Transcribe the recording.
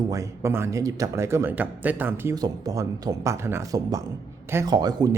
วยประมาณนี้หยิบจับอะไรก็เหมือนกับได้ตามที่สมปรสมปรารถนาสมหวัง แค่ขอให้คุณ